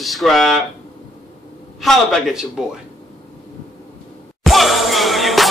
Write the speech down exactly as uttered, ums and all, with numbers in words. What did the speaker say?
Subscribe. Holla back at your boy.